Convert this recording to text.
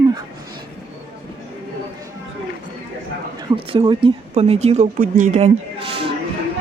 От сьогодні понеділок, будній день.